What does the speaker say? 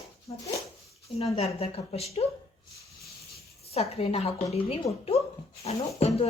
ಮತ್ತು ಇನ್ನೊಂದು ಅರ್ಧ ಕಪ್ಪಷ್ಟು ಸಕ್ಕರೆನ ಹಾಕ್ಕೊಂಡಿದ್ದೀನಿ. ಒಟ್ಟು ನಾನು ಒಂದು